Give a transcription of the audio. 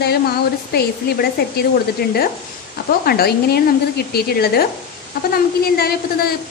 എന്തായാലും ആ ഒരു സ്പേസിൽ ഇവിടെ സെറ്റ് ചെയ്ത് കൊടുത്തിട്ടുണ്ട്. അപ്പോൾ കണ്ടോ, ഇങ്ങനെയാണ് നമുക്കിത് കിട്ടിയിട്ടുള്ളത്. അപ്പോൾ നമുക്കിനി എന്തായാലും ഇപ്പോൾ.